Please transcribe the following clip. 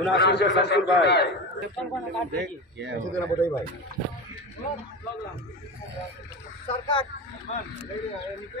79 रुपये शमसुल भाई। कैसे देना बताइए भाई।